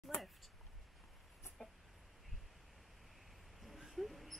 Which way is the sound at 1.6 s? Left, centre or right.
Centre.